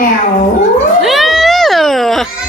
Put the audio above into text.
ว เออ